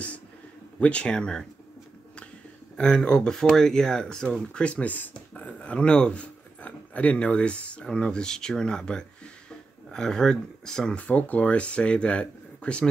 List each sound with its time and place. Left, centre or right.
0.7 s speech: left
2.8 s speech: centre
11.0 s speech: left